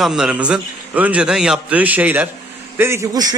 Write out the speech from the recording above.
Canlarımızın önceden yaptığı şeyler. Dedi ki kuş